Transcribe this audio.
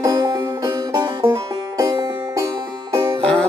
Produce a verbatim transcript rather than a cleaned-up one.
I